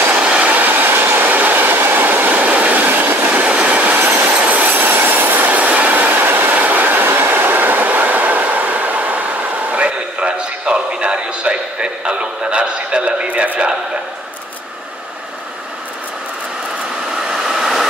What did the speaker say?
Treno in transito al binario 7, allontanarsi dalla linea gialla.